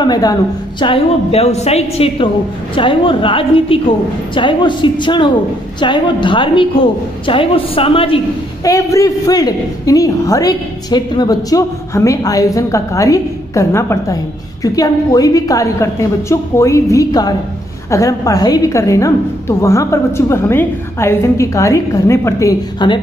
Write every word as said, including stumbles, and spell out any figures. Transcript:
मैदान हो, चाहे वो व्यावसायिक क्षेत्र हो, चाहे वो राजनीतिक हो, चाहे वो शिक्षण हो, चाहे वो धार्मिक हो, चाहे वो सामाजिक, एवरी फील्ड, यानी हर एक क्षेत्र में बच्चों हमें आयोजन का कार्य करना पड़ता है। क्योंकि हम कोई भी कार्य करते हैं बच्चों, कोई भी कार्य, अगर हम पढ़ाई भी कर रहे हैं ना, तो वहाँ पर बच्चों को हमें आयोजन के कार्य करने पड़ते हैं। हमें।